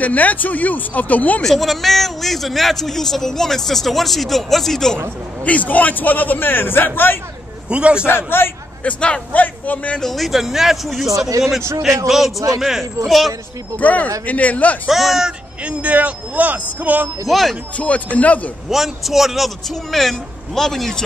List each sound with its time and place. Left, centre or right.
0.0 s a man's voice: left
1.4 s a man's voice: centre
5.4 s a man's voice: left
7.7 s a man's voice: right
8.8 s speech: left
9.3 s a man's voice: left
9.9 s a man's voice: centre
12.1 s a man's voice: centre
13.7 s a man's voice: left
14.9 s a man's voice: centre
15.6 s speech: right
17.3 s a man's voice: centre
17.7 s speech: left
18.7 s a man's voice: centre